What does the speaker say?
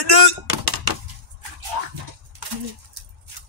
No.